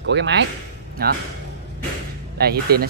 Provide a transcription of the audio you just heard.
Của cái máy. Đó. Đây, Chí Tin nó.